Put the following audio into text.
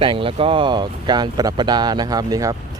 แต่งแล้วก็การประดับประดานะครับนี่ครับ